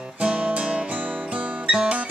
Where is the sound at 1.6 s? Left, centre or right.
Right.